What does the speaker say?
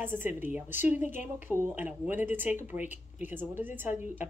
Positivity. I was shooting a game of pool and I wanted to take a break because I wanted to tell you